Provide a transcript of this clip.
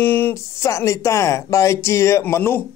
សនីតាដែលជាមនុស្ស។